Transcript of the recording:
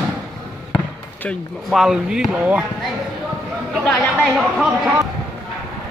ចេញមកបាល់នេះល្អ។ ដាក់យ៉ាងនេះយកខំ។